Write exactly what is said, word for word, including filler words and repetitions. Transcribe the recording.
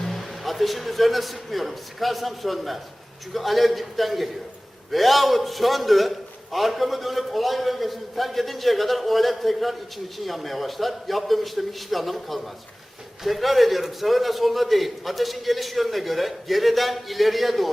Ateşin üzerine sıkmıyorum. Sıkarsam sönmez. Çünkü alev dipten geliyor. Veyahut söndü, arkamı dönüp olay bölgesini terk edinceye kadar o alev tekrar için için yanmaya başlar. Yaptığım işlemin hiçbir anlamı kalmaz. Tekrar ediyorum, sağına soluna değil, ateşin geliş yönüne göre geriden ileriye doğru.